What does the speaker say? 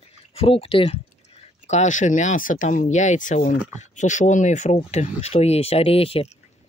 Фрукты, каши, мясо, там яйца, вон, сушеные фрукты, что есть, орехи.